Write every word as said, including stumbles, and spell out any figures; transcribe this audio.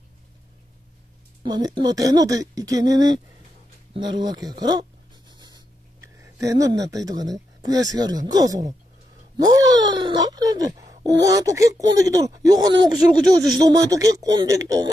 まあ、まあ、天皇って生贄になるわけやから、天皇になった人がね、悔しがるやんか、その。なんやなんやなんや、お前と結婚できたら、ヨハネ黙示録成就してお前と結婚できた、お前。